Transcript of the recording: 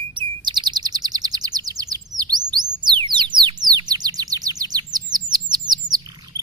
(no speech)